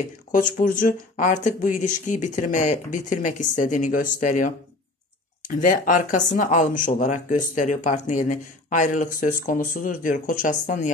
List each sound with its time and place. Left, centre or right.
0.3 s speech: left